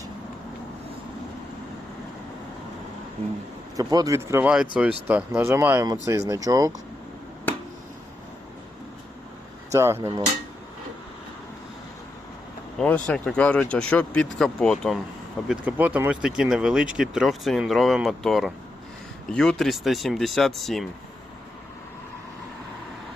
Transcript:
Капот відкривається ось так. Нажимаємо цей значок. Тягнемо. Ось, як то кажуть, а що під капотом? А під капотом ось такий невеличкий трьохциліндровий мотор U377.